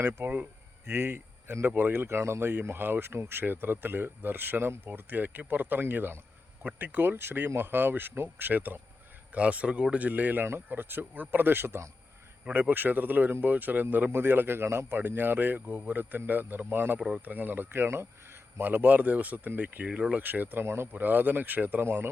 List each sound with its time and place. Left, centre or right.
0.0 s speech: right
9.3 s speech: right
18.6 s speech: right
20.9 s speech: right